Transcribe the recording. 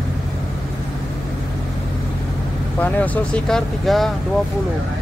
Panel Sulsikar 320.